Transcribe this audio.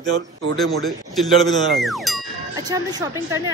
और छोटे मोटे चिल्लड़ भी नजर आ जाते हैं। अच्छा, हमने शॉपिंग करने।